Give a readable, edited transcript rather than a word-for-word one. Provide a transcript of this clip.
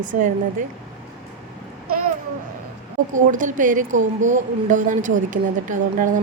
വരുന്നത്. അപ്പോൾ കൂടുതൽ പേര് കോംബോ ഉണ്ടോ എന്നാണ് ചോദിക്കുന്നത് കേട്ടോ. അതുകൊണ്ടാണ്.